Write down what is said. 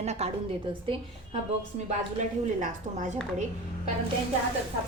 त्यांना काढून देत असते. हा बॉक्स मी बाजूला ठेवलेला असतो माझ्याकडे, कारण त्यांच्या हातात.